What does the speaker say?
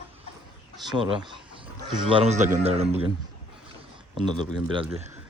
Sonra kuzularımızı da gönderelim bugün. Onları da bugün biraz bir.